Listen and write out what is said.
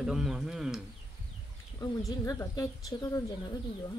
Tôi muốn. Mình chỉ rất là chết chế tôi đơn giản là cái gì vậy?